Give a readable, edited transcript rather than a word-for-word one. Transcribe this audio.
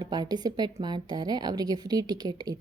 Participate ಮಾಡ್ತಾರೆ ಅವರಿಗೆ free ticket ಇತ್ತು.